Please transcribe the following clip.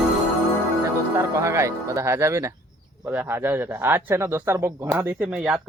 તે દોસ્તાર કહા ગાય બધા હાજા બી ને બધા હાજર જ હતા. આજ છે ને દોસ્તાર, બહુ ઘણા દિવસથી મેં યાદ.